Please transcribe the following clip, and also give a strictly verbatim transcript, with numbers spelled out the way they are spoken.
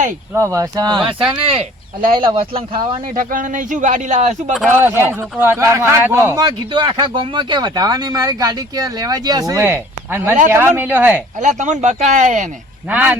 પેલો વસંત. વસને. એટલે એટલે વસલંગ ખાવાની ઠકાણે નહીં, શું ગાડી લાવે, શું બકાવે છો? તો એનો છોકરો અત્યારમાં તો આખા આયો તો. ગામમાં કીધું, આખા ગામમાં કે વધાવાની મારી ગાડી કે લેવા ગયા છે. ઓવે. અને મને કહેવા અલ્યા તમને- મેલ્યો હે. એટલે તમને બકાયા એને. ના.